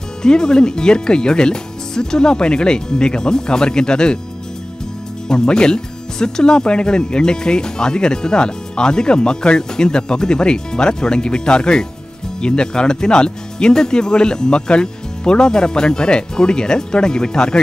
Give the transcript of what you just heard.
தீவுகளின் இயற்கை எழில் சுற்றுலா பயணிகளை மிகவும் கவர்கின்றது. உண்மையில் சுற்றுலா பயணிகளின் எண்ணிக்கை அதிகரித்ததால் அதிக மக்கள் இந்த பகுதி வரை வரத் தொடங்கிவிட்டார்கள். இந்த காரணத்தினால் இந்த தீவுகளில் மக்கள் பொருளாதார பலன் பெற குடியேற தொடங்கிவிட்டார்கள்.